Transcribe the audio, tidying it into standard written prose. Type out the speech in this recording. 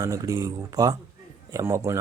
નાનકડી એવી ગુફા, એમાં પણ.